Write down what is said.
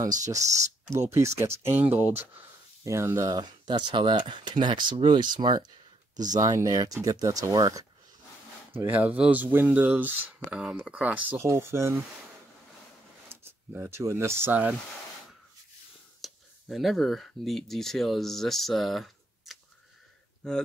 It's just little piece gets angled, and that's how that connects. Really smart design there to get that to work. We have those windows across the wholphin, two on this side. Another neat detail is this.